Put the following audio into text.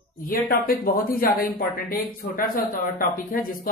ये टॉपिक बहुत ही ज्यादा इंपॉर्टेंट है, एक छोटा सा टॉपिक है जिसको